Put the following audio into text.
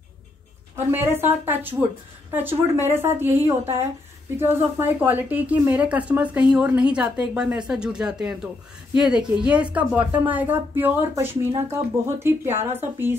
और मेरे साथ टचवुड मेरे साथ यही होता है because of my quality कि मेरे कस्टमर्स कहीं और नहीं जाते, एक बार मेरे साथ जुड़ जाते हैं तो। ये देखिए, ये इसका बॉटम आएगा प्योर पश्मीना का, बहुत ही प्यारा सा पीस।